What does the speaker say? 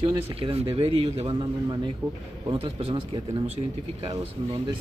Se quedan de ver y ellos le van dando un manejo con otras personas que ya tenemos identificados, en donde.